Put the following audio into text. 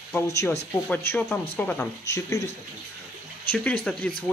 Получилось по подсчетам, сколько там? 438.